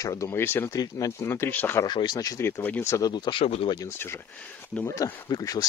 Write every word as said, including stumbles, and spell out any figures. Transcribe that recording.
Думаю, если на три, на, на три часа хорошо, если на четыре, то в одиннадцать дадут. А что я буду в одиннадцать уже? Думаю, да, выключился.